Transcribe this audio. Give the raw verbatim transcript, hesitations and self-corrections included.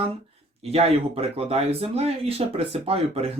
Я його перекладаю землею і ще присипаю перегноєм.